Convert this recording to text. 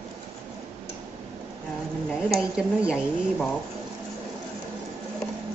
Rồi mình để đây cho nó dậy bột.